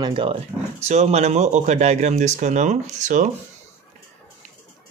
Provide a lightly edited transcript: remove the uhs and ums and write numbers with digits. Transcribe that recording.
కావాలి. సో మనము ఒక డయాగ్రామ్ తీసుకుందాము. సో.